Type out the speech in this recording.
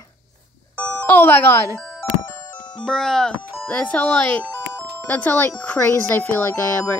Oh my god. Bruh. That's how crazed I feel like I am right.